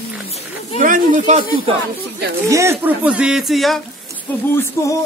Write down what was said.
В крайньому випадку так. Є пропозиція Побузького.